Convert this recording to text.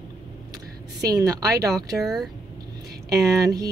Seeing the eye doctor, and he